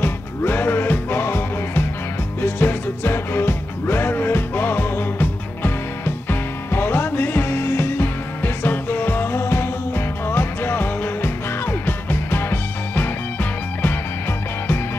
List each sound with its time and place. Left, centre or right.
0.0 s music: left